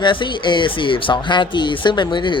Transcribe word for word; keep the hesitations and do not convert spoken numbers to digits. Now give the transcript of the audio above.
Galaxy เอ สี่สอง ห้า จี ซึ่งเป็นมือถือ